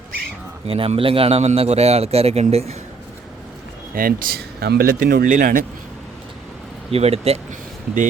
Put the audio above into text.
ഇങ്ങനെ അമ്പലം കാണാൻ വന്ന കുറേ ആൾക്കാരൊക്കെ ഉണ്ട്. ആൻഡ് അമ്പലത്തിനുള്ളിലാണ് ഇവിടുത്തെ.